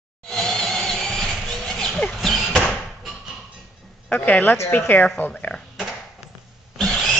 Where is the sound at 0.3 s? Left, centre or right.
Centre.